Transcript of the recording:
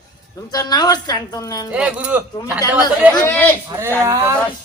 तुमचं नावच सांगतो ज्ञानभाऊ. ए गुरु, शांत तुम्ही त्यांना बस रे. अरे यार.